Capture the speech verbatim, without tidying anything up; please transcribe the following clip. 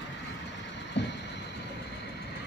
(no speech)